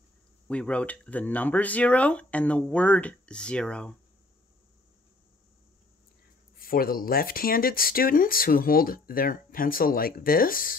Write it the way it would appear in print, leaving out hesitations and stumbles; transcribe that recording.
We wrote the number 0 and the word 0. For the left-handed students who hold their pencil like this,